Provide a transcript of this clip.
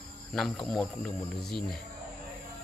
5 cộng 1 cũng được một đôi zin này.